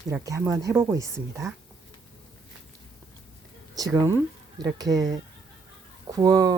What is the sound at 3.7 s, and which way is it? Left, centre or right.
Speech, centre.